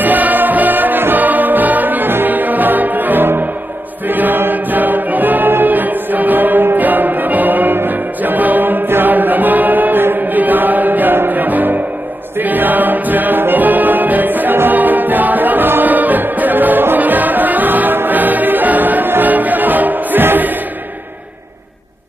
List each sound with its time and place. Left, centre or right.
0.0 s music: right
4.1 s choir: right
12.4 s music: right